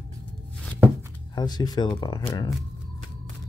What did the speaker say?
How does he feel about her?